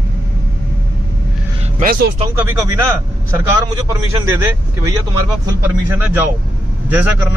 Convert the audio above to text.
मैं सोचता हूँ कभी कभी ना सरकार मुझे परमिशन दे दे कि भैया तुम्हारे पास फुल परमिशन है, जाओ जैसा करना।